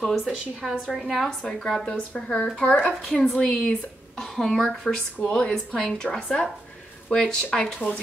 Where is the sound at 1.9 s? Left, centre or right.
Centre.